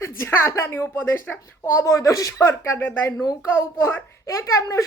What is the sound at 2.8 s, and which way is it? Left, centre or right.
A child's voice, left.